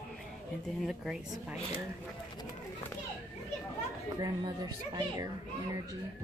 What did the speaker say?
And then the great spider, grandmother spider energy.